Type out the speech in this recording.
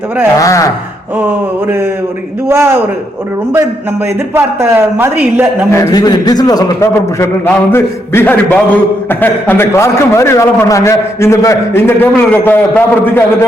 தவிர ஒரு ஒரு இதுவா ஒரு ஒரு ரொம்ப நம்ம எதிர்பார்த்த மாதிரி இல்ல நம்ம. நீ கொஞ்சம் டீசெண்டா சொல்ற பேப்பர் புஷர், நான் வந்து பீகாரி பாபு அந்த கிளார்க்கு மாதிரி வேலை பண்ணாங்க. இந்த டேபிள் இருக்க பேப்பர் தூக்கி அந்த.